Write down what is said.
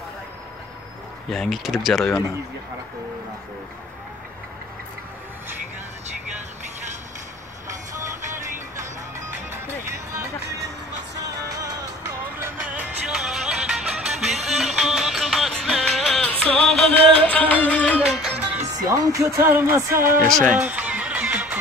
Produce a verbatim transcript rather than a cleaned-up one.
Yangi klip jarayoni. Isyon ko'tarmasa. Yashang.